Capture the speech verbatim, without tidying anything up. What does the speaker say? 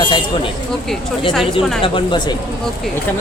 Size पण आहे. Okay, छोटी साईज पण आहे. पण बसेल. ओके. याच्यामध्ये.